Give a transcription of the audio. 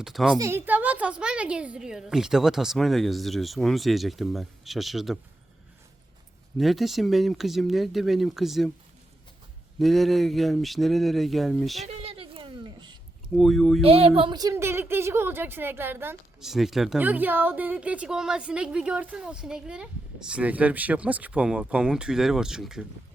Tamam. İşte ilk defa tasmayla gezdiriyoruz. İlk defa tasmayla gezdiriyorsun. Onu diyecektim ben. Şaşırdım. Neredesin benim kızım? Nerede benim kızım? Nelere gelmiş? Nerelere gelmiş? Nerelere gelmiş? Oy oy oy. Oy. Pamuk şimdi delik deşik olacak sineklerden. Yok Sineklerden mi? ya, o delik deşik olmaz. Sinek bir görsün o sinekleri. Sinekler bir şey yapmaz ki pamuğa. Pamuğun tüyleri var çünkü.